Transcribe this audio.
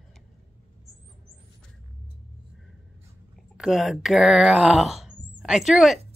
Good girl. I threw it.